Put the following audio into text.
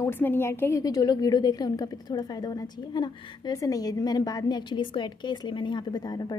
Notes में नहीं add किया क्योंकि जो लोग वीडियो देख रहे हैं उनका भी तो थोड़ा फ़ायदा होना चाहिए, है ना। वैसे नहीं है, मैंने बाद में एक्चुअली इसको ऐड किया, इसलिए मैंने यहाँ पे बताना पड़ा।